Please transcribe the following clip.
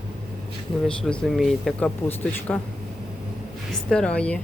Ну, ви ж розумієте, капусточка стара є.